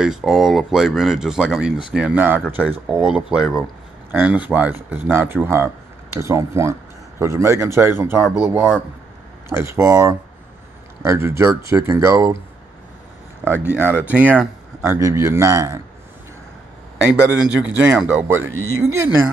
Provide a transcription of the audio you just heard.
Taste all the flavor in it, just like I'm eating the skin now. I can taste all the flavor and the spice. It's not too hot. It's on point. So Jamaican Taste on Tara Boulevard, as far as the jerk chicken goes, out of 10, I give you a 9. Ain't better than Jukie Jam though, but you getting there.